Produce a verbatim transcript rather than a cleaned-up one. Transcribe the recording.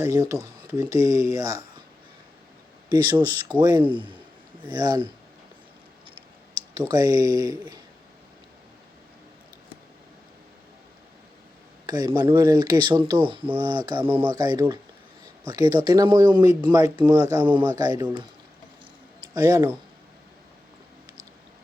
Inyo to, twenty uh, pesos coin. Ayan. Ito kay kay Manuel L. Quezon to, mga kaamang mga ka-idol. Pakita, tinan mo yung mid-mark, mga kaamang mga ka-idol. Ayan o. Oh.